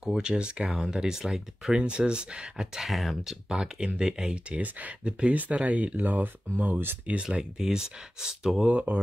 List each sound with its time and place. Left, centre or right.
0.0 s speech: centre
3.4 s speech: centre
5.9 s speech: right
7.1 s speech: centre
8.6 s speech: right